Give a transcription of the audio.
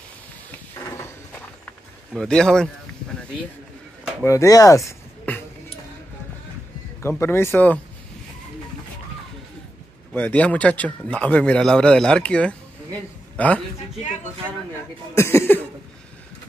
Buenos días, joven. Buenos días. Buenos días. Con permiso. Buenos días, muchachos. No, hombre, mira la obra del arquio, ¿eh? ¿Ah?